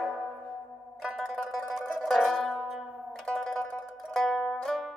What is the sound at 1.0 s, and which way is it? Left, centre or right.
Zither, centre.